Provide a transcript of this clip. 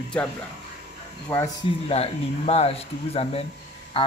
Diable. Voici l'image qui vous amène à